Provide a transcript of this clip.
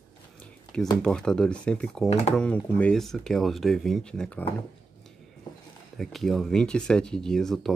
Que os importadores sempre compram no começo, que é os D20, né, claro. Tá aqui, ó, 27 dias o